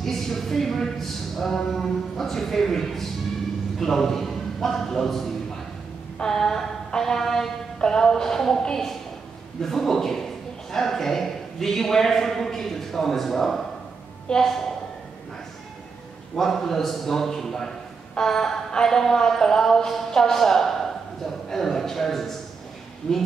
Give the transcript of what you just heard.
Is your favorite, what's your favorite clothing? What clothes do you like? I like clothes football kit. The football kit? Yes. Okay. Do you wear football kit at home as well? Yes. Nice. What clothes don't you like? I don't like clothes trouser. So, I don't like trousers. Me.